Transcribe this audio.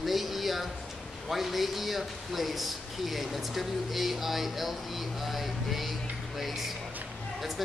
Waileia Place, Kihei. That's Waileia Place. That's been